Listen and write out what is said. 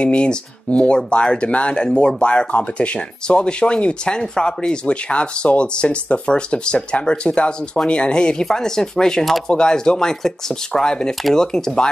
Means more buyer demand and more buyer competition. So I'll be showing you 10 properties which have sold since the 1st of September 2020. And hey, if you find this information helpful, guys, don't mind click subscribe. And if you're looking to buy